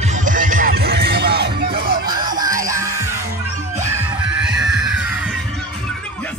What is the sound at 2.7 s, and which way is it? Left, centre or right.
Music, centre.